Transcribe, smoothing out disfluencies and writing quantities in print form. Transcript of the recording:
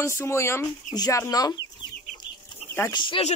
Konsumują ziarno. Tak świeże.